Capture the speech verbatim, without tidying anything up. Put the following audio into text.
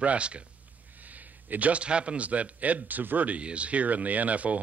Nebraska. It just happens that Ed Tvrdy is here in the N F O.